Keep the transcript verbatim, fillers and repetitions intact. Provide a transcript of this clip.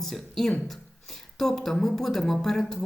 Int. Тобто ми будемо перетворювати.